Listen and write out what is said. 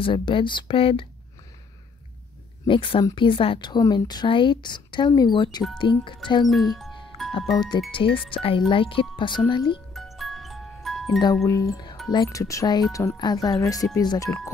A bedspread. Make some pizza at home and try it. Tell me what you think. Tell me about the taste. I like it personally, and I will like to try it on other recipes that will.